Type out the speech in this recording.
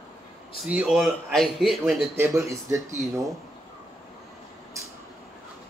See all, I hate when the table is dirty.